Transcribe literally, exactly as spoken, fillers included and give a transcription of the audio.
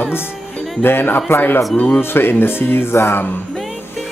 Then apply log rules for indices. Um,